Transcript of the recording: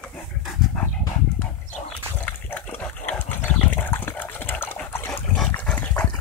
(no speech)